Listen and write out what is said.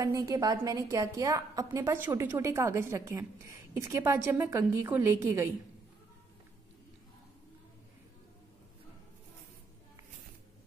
करने के बाद मैंने क्या किया, अपने पास छोटे छोटे कागज़ रखे हैं। इसके बाद जब मैं कंघी को लेके गई।